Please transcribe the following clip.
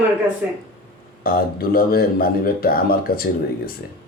আমার কাছে। আর দুলাভাইয়ের মানিব্যাগটা আমার কাছে রয়ে গেছে।